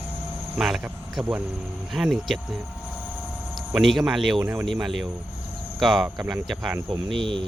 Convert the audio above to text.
มาแล้วครับขบวน 517 นะฮะ วันนี้ก็มาเร็วนะวันนี้มาเร็ว ก็กำลังจะผ่านผมนี่